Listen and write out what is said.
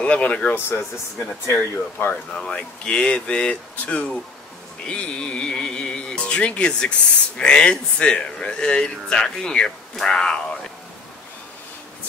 I love when a girl says, this is going to tear you apart. And I'm like, give it to me. This drink is expensive. What are you talking about? It's